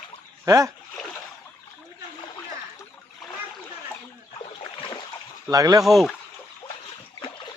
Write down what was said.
হ্যাঁ, লাগলে কও।